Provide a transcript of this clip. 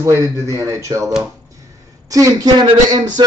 Related to the NHL, though. Team Canada insert.